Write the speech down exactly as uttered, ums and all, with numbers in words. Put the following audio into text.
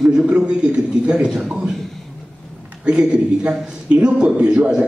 Yo creo que hay que criticar estas cosas. Hay que criticar. Y no porque yo haya